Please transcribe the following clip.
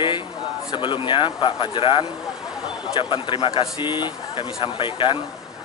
Sebelumnya Pak Fajran, ucapan terima kasih kami sampaikan.